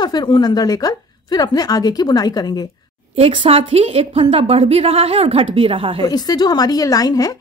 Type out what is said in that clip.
और फिर ऊन अंदर लेकर फिर अपने आगे की बुनाई करेंगे। एक साथ ही एक फंदा बढ़ भी रहा है और घट भी रहा है। तो इससे जो हमारी ये लाइन है